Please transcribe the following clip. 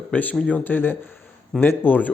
5 milyon TL, net borcu.